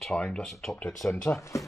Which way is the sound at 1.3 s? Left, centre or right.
Left.